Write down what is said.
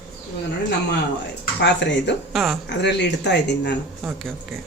ಇವಾಗ ನೋಡಿ, ನಮ್ಮ ಪಾತ್ರೆ ಇದು. ಅದರಲ್ಲಿ ಇಡ್ತಾ ಇದ್ದೀನಿ ನಾನು. Okay okay.